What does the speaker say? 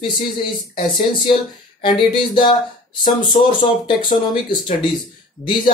Species is essential and it is the some source of taxonomic studies. These